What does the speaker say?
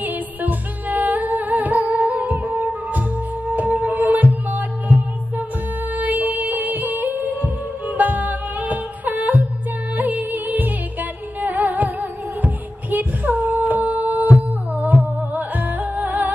สุขเลย มันหมดสมัย บังคับใจกันได้ ผิดโทษ